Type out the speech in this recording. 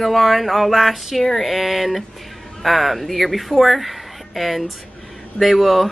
The lawn all last year and the year before, and they will